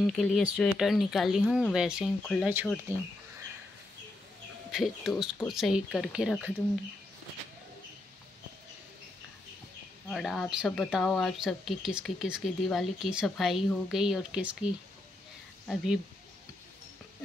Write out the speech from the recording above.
इनके लिए स्वेटर निकाली हूँ, वैसे ही खुला छोड़ दी हूँ, फिर तो उसको सही करके रख दूँगी। और आप सब बताओ, आप सबकी किसकी किसकी दिवाली की सफाई हो गई और किसकी अभी।